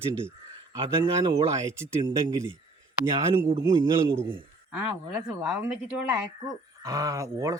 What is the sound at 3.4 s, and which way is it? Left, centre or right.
Speech, centre.